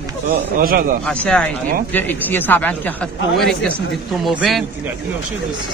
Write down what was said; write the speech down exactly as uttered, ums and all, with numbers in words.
رجع ساعد يبدا يكسي صعب عندك اخذ كويري قسم ديال الطوموبيل.